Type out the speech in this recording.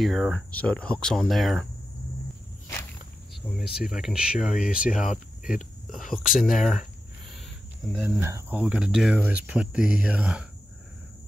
Here, so it hooks on there. So let me see if I can show you. See how it hooks in there? And then all we got to do is put the